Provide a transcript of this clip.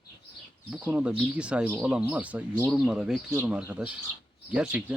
Bu konuda bilgi sahibi olan varsa yorumlara bekliyorum arkadaş. Gerçekten.